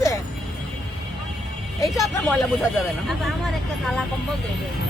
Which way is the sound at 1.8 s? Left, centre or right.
Centre.